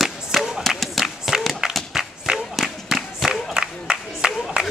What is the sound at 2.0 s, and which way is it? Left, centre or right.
Clapping, centre.